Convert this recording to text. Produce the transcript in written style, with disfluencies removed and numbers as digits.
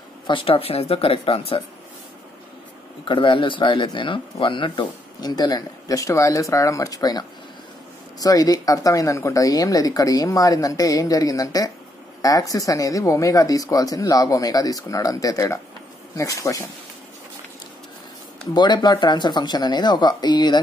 First option is the correct answer. ఇక్కడ values రాయలేదు నేను, 1 2 ఇంతేలేండి, జస్ట్ వాల్యూస్ రాయడం మర్చిపోయినా. సో ఇది అర్థమైంది అనుకుంటా. ఏం లేదు, ఇక్కడ ఏం మారిందంటే, ఏం జరిగిందంటే యాక్సిస్ అనేది ఒమేగా తీసుకోవాల్సింది లాగ్ ఒమేగా తీసుకున్నాడు, అంతే తేడా. Next question, Bode plot transfer function అనేది ఒక ఈ విధంగా.